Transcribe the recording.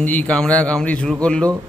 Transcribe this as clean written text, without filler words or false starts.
কামড়া কামড়ি শুরু করলো।